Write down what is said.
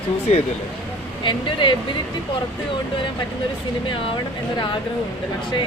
Choose ചെയ്തല്ലേ? എന്റെ ഒരു എബിലിറ്റി പുറത്ത് കൊണ്ടുവരാൻ പറ്റുന്ന ഒരു സിനിമ ആവണം എന്നൊരാഗ്രഹമുണ്ട്. പക്ഷേ